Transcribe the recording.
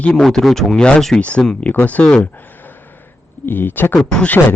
모드를 종료할 수 있음, 이것을 이 체크를 푸셔야.